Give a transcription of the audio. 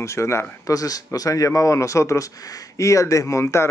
Funcionar. Entonces nos han llamado a nosotros y al desmontar.